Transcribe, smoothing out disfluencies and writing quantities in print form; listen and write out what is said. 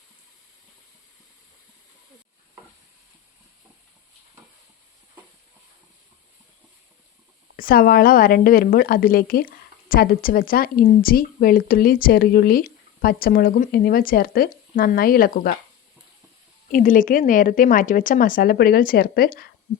സവാള വരണ്ട് വരുമ്പോൾ അതിലേക്ക് ചതച്ച് വെച്ച ഇഞ്ചി, വെളുത്തുള്ളി, ചെറിയുള്ളി, പച്ചമുളകും എന്നിവ ചേർത്ത് നന്നായി ഇളക്കുക. ഇതിലേക്ക് നേരത്തെ മാറ്റിവെച്ച മസാലപ്പൊടികൾ ചേർത്ത്.